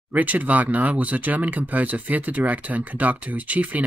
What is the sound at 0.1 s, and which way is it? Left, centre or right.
Speech, right.